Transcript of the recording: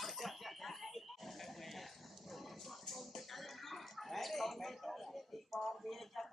បងវាចឹង។